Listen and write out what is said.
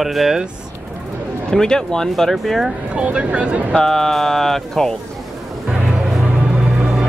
What it is. Can we get one butterbeer? Cold or frozen? Cold.